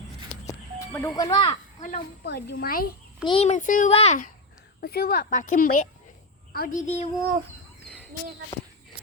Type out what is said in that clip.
มาดูกันว่าพัดลมเปิดอยู่ไหม นี่มันชื่อว่า ปลาเค็มเบะ เอาดีๆวู นี่ครับ